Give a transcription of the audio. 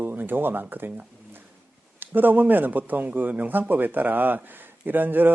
경우가 많거든요. 그러다 보면은 보통 그 명상법에 따라 이런저런.